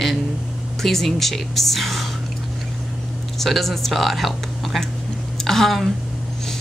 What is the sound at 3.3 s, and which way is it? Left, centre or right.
Speech, centre.